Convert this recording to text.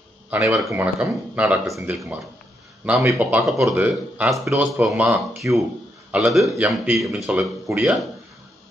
அனைவருக்கும் வணக்கம். நான் டாக்டர் செந்தில்குமார். நாம் இப்போ பார்க்க போகிறது ஆஸ்பிடோஸ்பெர்மா கியூ அல்லது எம்டி அப்படின்னு சொல்லக்கூடிய.